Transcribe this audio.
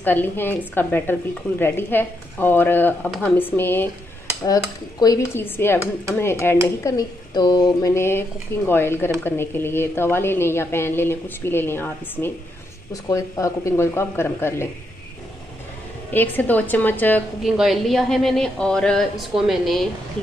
कर ली हैं, इसका बैटर बिल्कुल रेडी है। और अब हम इसमें कोई भी चीज़ भी हमें ऐड नहीं करनी। तो मैंने कुकिंग ऑयल गर्म करने के लिए तवा ले लें या पैन ले लें, कुछ भी ले लें आप, इसमें उसको कुकिंग ऑयल को आप गर्म कर लें। 1 से 2 चम्मच कुकिंग ऑयल लिया है मैंने और इसको मैंने।